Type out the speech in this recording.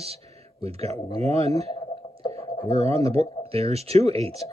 We've got 1. We're on the board. There's 2 8s.